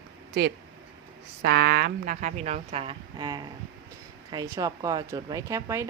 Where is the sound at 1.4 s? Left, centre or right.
Right.